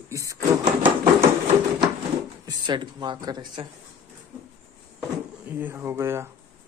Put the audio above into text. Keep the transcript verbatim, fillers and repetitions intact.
इसको इस साइड घुमाकर ऐसे ये हो गया।